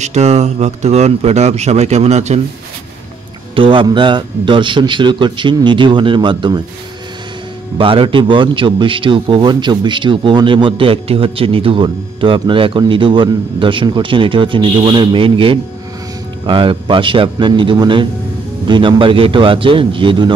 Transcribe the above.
ভক্তগণ প্রণাম, সবাই কেমন আছেন? তো আমরা দর্শন শুরু করছি নিধিবনের মাধ্যমে। 12টি বন, 24টি উপবন, 24টি উপবনের মধ্যে একটি হচ্ছে নিধুবন। তো আপনারা এখন নিধুবন দর্শন করছেন, এটা হচ্ছে নিধুবনের মেইন গেট। আর পাশে আপনার নিধুবনের 2 নম্বর গেটও আছে, যে 2।